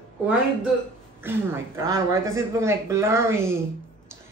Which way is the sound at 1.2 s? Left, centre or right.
Centre.